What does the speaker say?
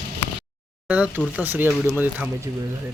आता तुर्तास या व्हिडिओमध्ये थांबायची वेळ झाली.